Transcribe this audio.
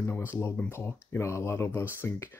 Known as Logan Paul. You know, a lot of us think